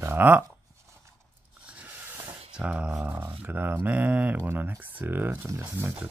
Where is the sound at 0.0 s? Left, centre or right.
Right.